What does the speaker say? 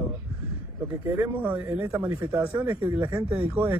Lo que queremos en esta manifestación es que la gente del COE.